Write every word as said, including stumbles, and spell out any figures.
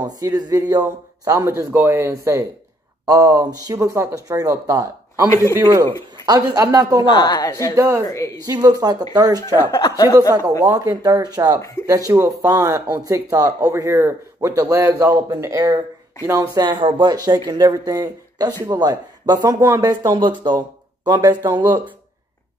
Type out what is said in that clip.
Gonna see this video, so I'ma just go ahead and say it. Um, she looks like a straight up thought. I'ma just be real. I'm just, I'm not gonna lie. She Nah, that's does. Crazy. She looks like a thirst trap. She looks like a walking thirst trap that you will find on TikTok over here with the legs all up in the air. You know what I'm saying? Her butt shaking and everything. That's what she look like. But if I'm going based on looks though, going based on looks,